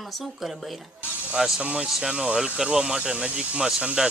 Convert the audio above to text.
શું કરે બૈરા? આ સમસ્યાનો હલ કરવા માટે નજીકમાં સંડાસ.